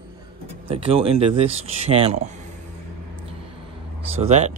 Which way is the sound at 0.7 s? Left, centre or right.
Centre.